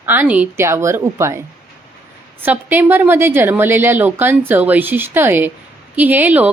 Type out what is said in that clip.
आणि त्यावर उपाय. सप्टेंबरमध्ये जन्मलेल्या लोकांचं वैशिष्ट्य आहे की हे लोक.